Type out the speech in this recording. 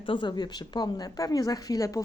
To sobie przypomnę. Pewnie za chwilę.